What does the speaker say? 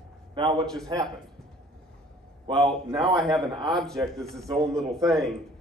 Now what just happened? Well, now I have an object that's its own little thing.